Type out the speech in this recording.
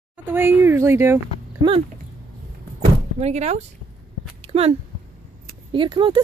Not the way you usually do. Come on. You want to get out? Come on. You got to come out this